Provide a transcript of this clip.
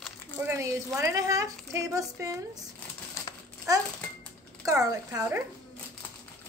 We're going to use 1.5 tablespoons of garlic powder.